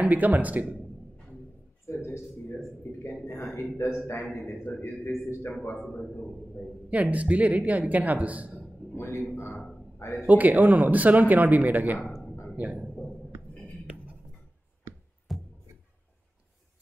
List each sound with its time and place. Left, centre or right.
0.0 s speech: right
1.9 s a sound: left
3.3 s a sound: left
3.7 s a man's voice: left
4.7 s a sound: left
5.0 s a man's voice: left
5.6 s a man's voice: left
6.9 s speech: right
8.9 s a man's voice: left
10.2 s a man's voice: right
14.9 s music: right
15.3 s music: centre